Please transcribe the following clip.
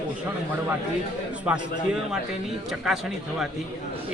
પોષણ મળવાથી, સ્વાસ્થ્ય માટેની ચકાસણી થવાથી.